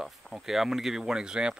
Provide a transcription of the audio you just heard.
Okay, I'm going to give you one example.